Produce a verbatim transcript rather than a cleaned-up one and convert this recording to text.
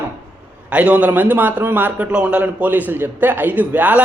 ఐదు వందల మంది మాత్రమే మార్కెట్లో ఉండాలని పోలీసులు చెప్తే ఐదు వేల.